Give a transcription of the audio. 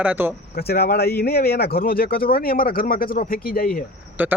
તો કચરાવાળા એ નહીં, હવે એના ઘરનો જે કચરો હોય ને, અમારા ઘરમાં કચરો ફેંકી જાય છે. તો.